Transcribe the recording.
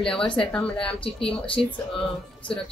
फुडल्या वर्स येता म्हणल्यार आमची टीम अशीच सुरक्षीत.